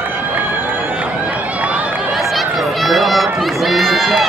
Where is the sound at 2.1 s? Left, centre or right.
Centre.